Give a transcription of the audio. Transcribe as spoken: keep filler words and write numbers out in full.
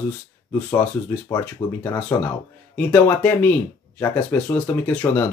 Dos sócios do Esporte Clube Internacional. Então, até mim, já que as pessoas estão me questionando,